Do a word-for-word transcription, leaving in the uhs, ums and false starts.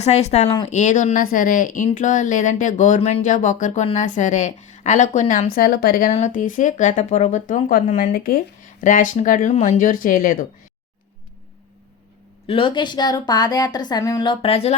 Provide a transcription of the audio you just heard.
వ్యవసాయ స్థలం ఏది ఉన్నా సరే, ఇంట్లో లేదంటే గవర్నమెంట్ జాబ్ ఒక్కరికున్నా సరే, అలా కొన్ని అంశాలు పరిగణనలో తీసి గత ప్రభుత్వం కొంతమందికి రేషన్ కార్డులను మంజూరు చేయలేదు. లోకేష్ గారు పాదయాత్ర సమయంలో ప్రజలు.